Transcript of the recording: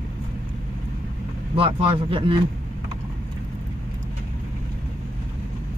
Black flies are getting in.